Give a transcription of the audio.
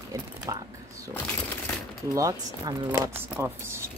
it back. So lots and lots of